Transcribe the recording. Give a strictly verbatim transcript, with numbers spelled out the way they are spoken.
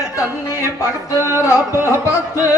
دھنے بھگت رب پتھ۔